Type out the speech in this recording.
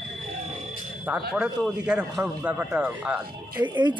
তারপরে তো অধিকারের ব্যাপারটা আসবে। এই।